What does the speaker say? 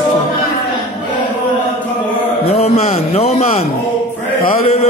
No man, no man. Hallelujah.